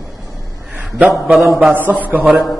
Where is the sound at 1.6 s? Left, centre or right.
Right.